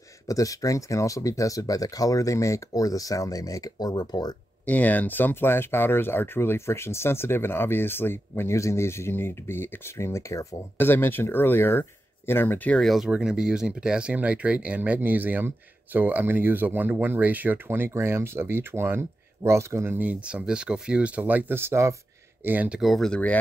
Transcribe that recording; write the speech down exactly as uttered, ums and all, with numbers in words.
But the strength can also be tested by the color they make or the sound they make or report. And some flash powders are truly friction sensitive, and obviously when using these, you need to be extremely careful. As I mentioned earlier, in our materials, we're gonna be using potassium nitrate and magnesium. So I'm gonna use a one-to-one ratio, twenty grams of each one. We're also gonna need some Viscofuse to light this stuff and to go over the reaction.